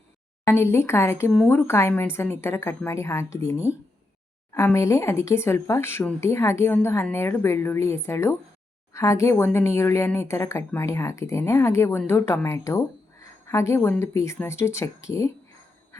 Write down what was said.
ನಾನಿಲ್ಲಿ ಖಾರಕ್ಕೆ 3 ಕಾಯಿ ಮೆಣಸನ್ನು ಈ ಥರ ಕಟ್ ಮಾಡಿ ಹಾಕಿದ್ದೀನಿ. ಆಮೇಲೆ ಅದಕ್ಕೆ ಸ್ವಲ್ಪ ಶುಂಠಿ, ಹಾಗೆ ಒಂದು 12 ಬೆಳ್ಳುಳ್ಳಿ ಎಸಳು, ಹಾಗೆ ಒಂದು ನೀರುಳ್ಳಿಯನ್ನು ಈ ಥರ ಕಟ್ ಮಾಡಿ ಹಾಕಿದ್ದೇನೆ. ಹಾಗೆ ಒಂದು ಟೊಮ್ಯಾಟೊ, ಹಾಗೆ ಒಂದು ಪೀಸ್ನಷ್ಟು ಚಕ್ಕೆ.